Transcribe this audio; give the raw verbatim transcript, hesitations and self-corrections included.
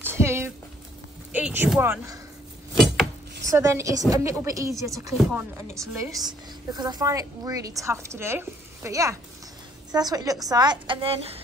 To each one. So then it's a little bit easier to clip on and it's loose, because I find it really tough to do. But yeah, so that's what it looks like. And then